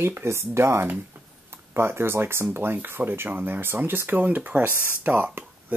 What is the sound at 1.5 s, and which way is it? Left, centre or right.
Speech, right.